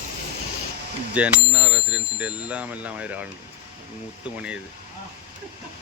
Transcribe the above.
ജന്ന റെസിഡൻസിന്റെ എല്ലാം എല്ലാമായ ഒരാളുണ്ട്, മുത്തുമണി ഇത്.